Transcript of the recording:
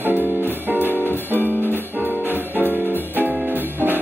(no speech)